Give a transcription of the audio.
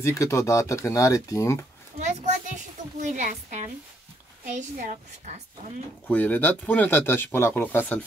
Zic câteodată când are timp. Mă scoate și tu cuile astea. Aici de la cușca asta. Cuiele, dar pune-l tata și pe ăla acolo ca să-l.